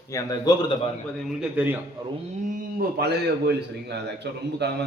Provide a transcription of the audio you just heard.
நீங்கள் அந்த கோபுரத்தை பாருங்க, உங்களுக்கே தெரியும், ரொம்ப பழைய கோயில், சரிங்களா? அது ஆக்சுவலாக ரொம்ப காலமாக.